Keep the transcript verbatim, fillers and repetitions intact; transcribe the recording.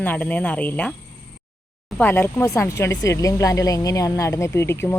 നടുന്നതെന്ന് അറിയില്ല. പലർക്കും ഒരു സംശയമുണ്ട്, സീഡ്ലിംഗ് പ്ലാന്റുകൾ എങ്ങനെയാണ് നടുന്നത്, പിടിക്കുമോ?